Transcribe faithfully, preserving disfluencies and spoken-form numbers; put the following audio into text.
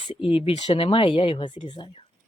І більше немає, я його зрізаю.